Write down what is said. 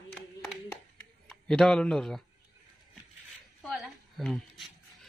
ఇటు వాళ్ళు ఉండరు. పోలా.